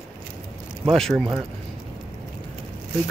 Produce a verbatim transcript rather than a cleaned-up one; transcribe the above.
Mushroom hunt.